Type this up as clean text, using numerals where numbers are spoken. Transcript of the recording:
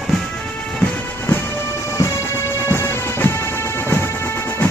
(no speech)